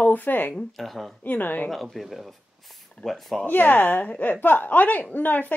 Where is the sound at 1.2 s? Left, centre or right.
Left.